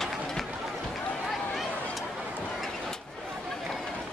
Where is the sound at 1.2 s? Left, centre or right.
Centre.